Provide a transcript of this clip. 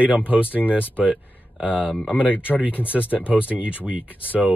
Late on posting this, but I'm gonna try to be consistent posting each week. So